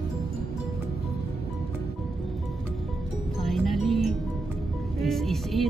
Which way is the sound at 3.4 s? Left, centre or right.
Centre.